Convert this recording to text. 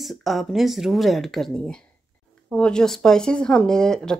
आपने ज़रूर ऐड करनी है। और जो स्पाइसेस हमने।